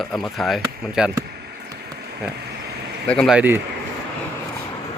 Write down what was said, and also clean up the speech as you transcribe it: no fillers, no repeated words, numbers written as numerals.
เอามาขายเหมือนกัน นะ ได้กำไรดี